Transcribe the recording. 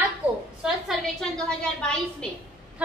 को स्वच्छ सर्वेक्षण 2022 में।